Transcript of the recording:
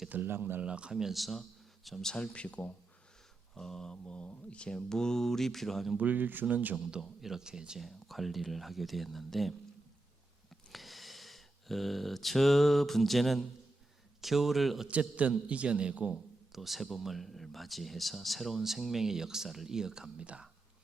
들락날락 하면서 좀 살피고 뭐 이렇게 물이 필요하면 물 주는 정도 이렇게 이제 관리를 하게 되었는데, 저 분재는 겨울을 어쨌든 이겨내고 또 새봄을 맞이해서 새로운 생명의 역사를 이어갑니다.